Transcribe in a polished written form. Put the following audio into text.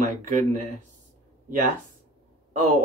My goodness. Yes. Oh,